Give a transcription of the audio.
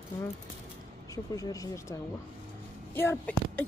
شوفوا جرجير تا هو، يا ربي.